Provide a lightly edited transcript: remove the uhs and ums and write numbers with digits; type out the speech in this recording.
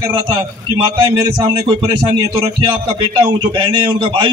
कर रहा था कि माताएं मेरे सामने कोई परेशानी है तो रखिए, आपका बेटा हूं, जो बहनें हैं उनका भाई।